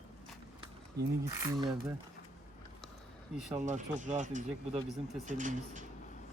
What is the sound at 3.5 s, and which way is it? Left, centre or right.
Speech, right.